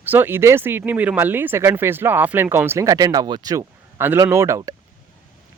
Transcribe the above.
So ఇదే సీట్ని మీరు మళ్ళీ సెకండ్ ఫేజ్లో offline counselling attend అవ్వచ్చు, అందులో నో డౌట్.